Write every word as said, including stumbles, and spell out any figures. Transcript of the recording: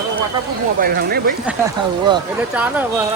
Waterproof mobile છે નહીં ભાઈ? એટલે ચાલે હવે.